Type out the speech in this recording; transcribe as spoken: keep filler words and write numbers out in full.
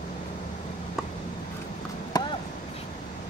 Well.